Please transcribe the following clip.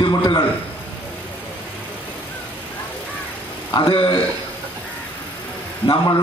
ബുദ്ധിമുട്ടുകൾ അത് നമ്മൾ.